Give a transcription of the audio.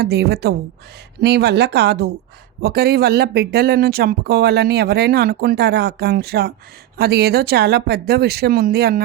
దేవతవు. నీ వల్ల కాదు. ఒకరి వల్ల బిడ్డలను చంపుకోవాలని ఎవరైనా అనుకుంటారా ఆకాంక్ష? అది ఏదో చాలా పెద్ద విషయం ఉంది అన్నాడు.